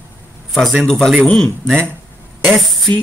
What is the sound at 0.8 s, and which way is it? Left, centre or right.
Speech, centre.